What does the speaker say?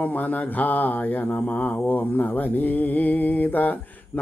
അനഘായ നമ. ഓം നവനീത.